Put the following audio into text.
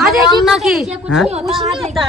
नाकी। कुछ नहीं होता।